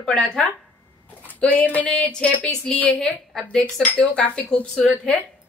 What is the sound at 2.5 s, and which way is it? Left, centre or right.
Speech, centre.